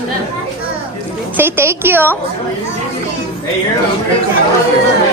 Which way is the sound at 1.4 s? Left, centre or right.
Centre.